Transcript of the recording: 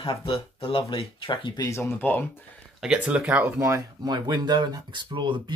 Have the lovely Tracki Bees on the bottom. I get to look out of my window and explore the